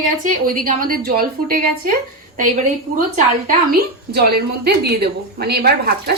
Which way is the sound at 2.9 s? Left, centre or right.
Right.